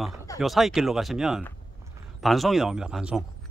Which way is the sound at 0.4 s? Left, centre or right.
Centre.